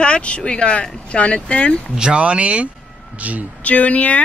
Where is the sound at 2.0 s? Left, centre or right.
Right.